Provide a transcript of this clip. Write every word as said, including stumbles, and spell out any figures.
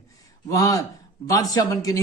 वहां बादशाह बन के नहीं।